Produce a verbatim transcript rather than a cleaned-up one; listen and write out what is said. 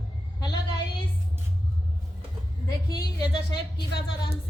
Hello guys, দেখি রেজা সাহেব কি বাজার আনছে।